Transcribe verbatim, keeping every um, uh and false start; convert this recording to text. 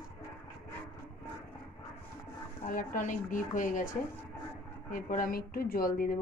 কালারটা অনেক ডিপ হয়ে গেছে। এরপর আমি একটু জল দিয়ে দেবো।